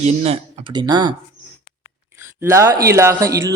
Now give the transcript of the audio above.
என்ன அப்படின்னா, லா இலாஹ.